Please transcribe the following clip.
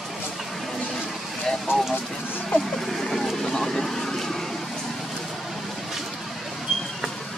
តែពោមកទៀត។